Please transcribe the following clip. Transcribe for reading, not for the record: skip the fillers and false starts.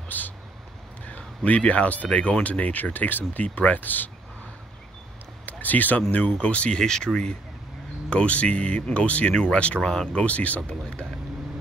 House. Leave your house today, go into nature, take some deep breaths. See something new, go see history, go see a new restaurant, go see something like that.